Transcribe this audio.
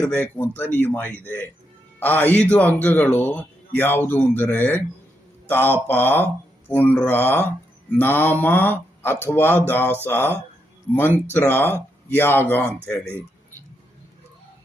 ಇರಬೇಕು ಅಂತ ನಿಯಮ ಇದೆ. ಆ ಐದು ಅಂಗಗಳು ಯಾವುದು ಅಂದರೆ ತಾಪ, ಪುಂಡ್ರ, ನಾಮ ಅಥವಾ ದಾಸ, ಮಂತ್ರ, ಯಾಗ ಅಂಥೇಳಿ.